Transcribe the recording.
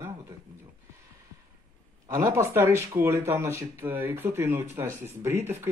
Да, вот это дело. Она по старой школе, там, значит, и кто-то ее научил, значит, бритовка.